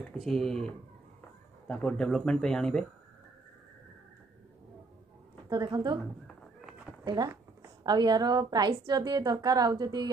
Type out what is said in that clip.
କିଛି ତାଙ୍କ ଡେଭଲପମେଣ୍ଟ ପାଇଁ ଆଣିବେ। ତ ଦେଖନ୍ତୁ ଏଇଟା, ଆଉ ୟାର ପ୍ରାଇସ୍ ଯଦି ଦରକାର, ଆଉ ଯଦି।